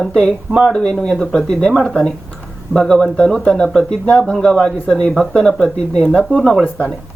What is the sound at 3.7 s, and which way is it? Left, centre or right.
Speech, centre.